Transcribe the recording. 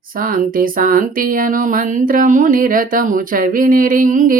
శాంతి శాంతియను మంత్రము నిరతము చవినిరింగి.